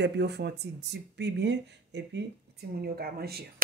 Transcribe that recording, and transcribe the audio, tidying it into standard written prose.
Zèb yo fè yon ti dip pi byen, epi timoun yo ka manje.